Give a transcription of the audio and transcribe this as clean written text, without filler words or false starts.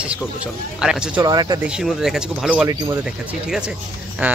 শেষ করবো, চলো। আর আচ্ছা চলো, আর একটা দেশির মধ্যে দেখাচ্ছি, খুব ভালো কোয়ালিটির মধ্যে দেখাচ্ছি, ঠিক আছে।